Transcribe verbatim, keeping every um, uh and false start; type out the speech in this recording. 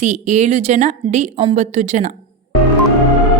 C ಏಳು ಜನ, D ಒಂಬತ್ತು ಜನ.